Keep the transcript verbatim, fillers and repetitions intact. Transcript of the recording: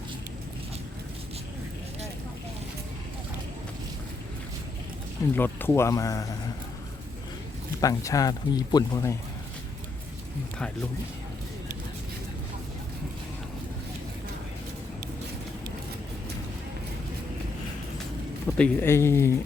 รถทัวร์มา ต่างชาติพวกญี่ปุ่นพวกอะไร มาถ่ายรูป ปกติไอ้